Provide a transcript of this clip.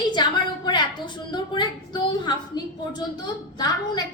এই জামার উপরে এত সুন্দর করে একদম হাফ নিক পর্যন্ত দারুণ।